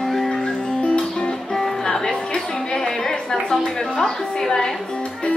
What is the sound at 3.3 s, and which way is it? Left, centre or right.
A woman's voice, centre.